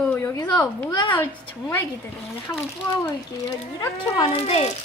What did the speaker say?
여기서 뭐가 나올지 정말 기대됩니다. 한번 뽑아볼게요. 이렇게 많은데.